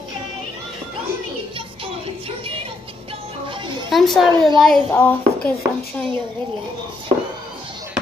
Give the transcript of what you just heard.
I'm sorry the light is off because I'm showing you a video.